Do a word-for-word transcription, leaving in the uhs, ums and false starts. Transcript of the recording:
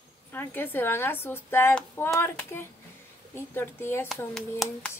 Aunque se van a asustar porque mis tortillas son bien